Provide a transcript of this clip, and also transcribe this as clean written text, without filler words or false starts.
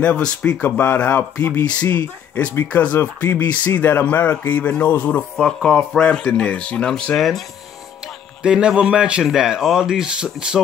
Never speak about how PBC, it's because of PBC that America even knows who the fuck Carl Frampton is. You know what I'm saying? They never mentioned that. All these.